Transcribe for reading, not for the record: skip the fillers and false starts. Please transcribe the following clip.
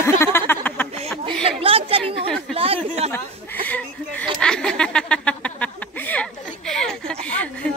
Nag-vlog sa nimo, nag-vlog.